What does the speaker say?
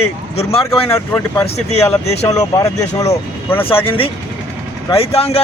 దుర్మార్గమైనటువంటి పరిస్థితి అలా దేశంలో, భారతదేశంలో కొనసాగింది. రైతాంగ.